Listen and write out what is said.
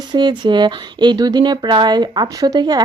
যে এই 2 দিনে প্রায় 800 থেকে